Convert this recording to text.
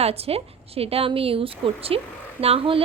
আছে সেটা আমি ইউজ করছি, না হলে।